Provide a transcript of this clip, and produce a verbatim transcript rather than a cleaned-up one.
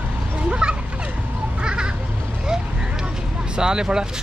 साले फडा।